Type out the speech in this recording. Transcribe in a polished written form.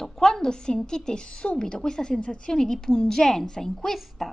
Quando sentite subito questa sensazione di pungenza in questa